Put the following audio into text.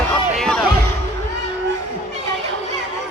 เขาเตะน่ะ